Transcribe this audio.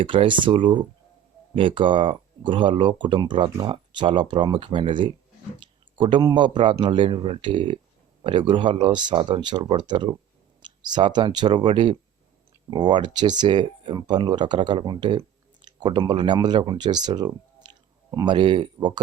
క్రైస్తవులు మీ యొక్క గృహాల్లో కుటుంబ ప్రార్థన చాలా ప్రాముఖ్యమైనది. కుటుంబ ప్రార్థన లేనటువంటి మరి గృహాల్లో సాతాను చొరబడతారు. సాతాను చొరబడి వాడు చేసే పనులు రకరకాలుగా ఉంటాయి. కుటుంబంలో నెమ్మది లేకుండా చేస్తాడు. మరి.